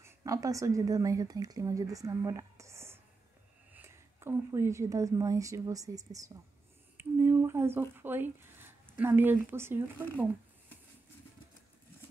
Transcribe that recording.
Mal passou o Dia das Mães, já tá em clima Dia dos Namorados. Como foi o Dia das Mães de vocês, pessoal? O meu arrasou foi, na medida do possível, foi bom.